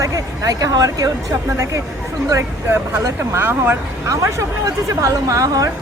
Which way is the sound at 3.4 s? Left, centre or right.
Right.